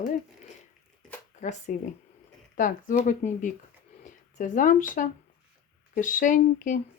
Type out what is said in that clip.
Але красивий. Так, зворотній бік — це замша, кишеньки.